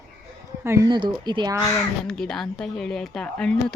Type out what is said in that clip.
ಹಣ್ಣುದು ಇದು ಯಾವ ಹಣ್ಣಿನ ಗಿಡ ಅಂತ ಹೇಳಿ ಆಯಿತಾ. ಹಣ್ಣು.